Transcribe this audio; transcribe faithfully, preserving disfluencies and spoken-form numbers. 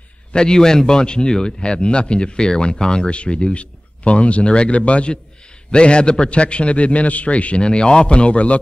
That U N bunch knew it had nothing to fear when Congress reduced funds in the regular budget. They had the protection of the administration, and they often overlooked